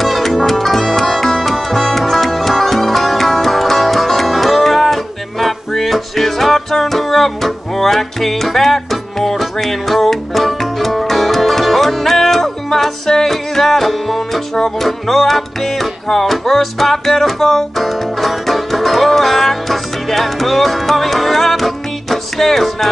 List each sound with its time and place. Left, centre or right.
0.0 s music: centre